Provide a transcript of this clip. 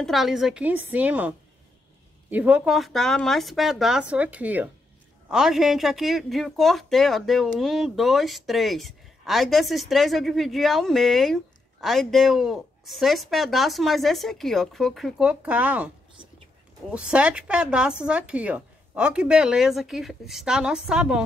Centralizo aqui em cima, ó. E vou cortar mais pedaço aqui, ó. Ó, gente, aqui cortei, ó, deu 1, 2, 3. Aí desses três eu dividi ao meio. Aí deu 6 pedaços, mas esse aqui, ó, que foi o que ficou cá, ó. Os 7 pedaços aqui, ó. Ó que beleza que está nosso sabão.